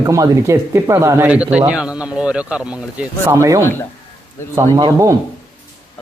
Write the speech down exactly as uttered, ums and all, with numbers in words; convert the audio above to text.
അതിലേക്ക് എത്തിപ്പെടാനായിട്ടുള്ള തന്നെയാണ് നമ്മൾ ഓരോ കർമ്മങ്ങൾ ചെയ്യുന്നത്. സമയവും സന്ദർഭവും.